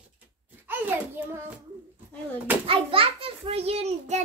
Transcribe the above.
I love you, Mom. I love you. I bought this for you. And then.